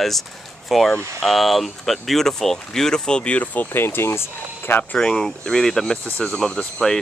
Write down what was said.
Form, but beautiful, beautiful, beautiful paintings capturing really the mysticism of this place.